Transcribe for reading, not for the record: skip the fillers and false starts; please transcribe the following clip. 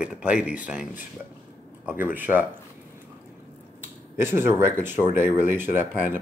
Get to play these things, but I'll give it a shot. This is a Record Store Day release that I plan to